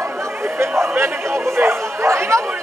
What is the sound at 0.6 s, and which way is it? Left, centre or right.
Speech, right.